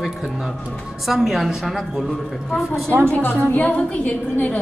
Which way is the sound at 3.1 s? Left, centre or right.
Left.